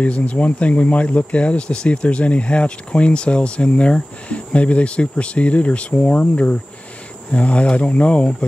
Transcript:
Reasons. One thing we might look at is to see if there's any hatched queen cells in there. Maybe they superseded or swarmed, or I don't know.